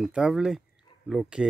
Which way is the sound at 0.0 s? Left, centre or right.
Centre.